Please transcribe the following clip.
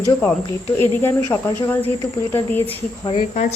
পুজো complete. তো এদিকে আমি সকাল সকাল যেহেতু পুজোটা দিয়েছি, ঘরের কাজ।